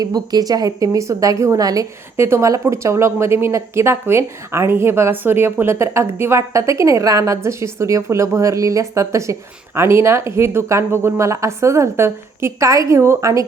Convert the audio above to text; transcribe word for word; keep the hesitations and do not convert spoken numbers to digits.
Bouquet जे आहेत ते मी सुद्धा घेऊन आले, ते तुम्हाला पुढच्या व्लॉगमध्ये मी नक्की दाखवेन. आणि हे बघा, सूर्यफुलं तर अगदी वाटतात की नाही रानात जशी सूर्यफुलं बहरलेली असतात तसे. आणि ना हे दुकान बघून मला असं झालं की काय घेऊ आणि.